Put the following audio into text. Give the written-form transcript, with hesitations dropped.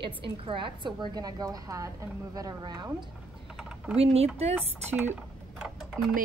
It's incorrect, so we're gonna go ahead and move it around. We need this to make